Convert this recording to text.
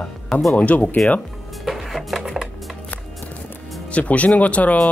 한번 얹어 볼게요. 지금 보시는 것처럼